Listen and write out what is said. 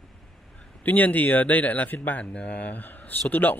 Tuy nhiên thì đây lại là phiên bản số tự động.